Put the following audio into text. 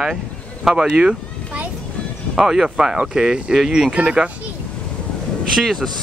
How about you? 5. Oh, you're fine. Okay. Are you in kindergarten? She is.